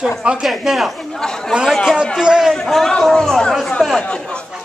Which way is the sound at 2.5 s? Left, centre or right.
Centre.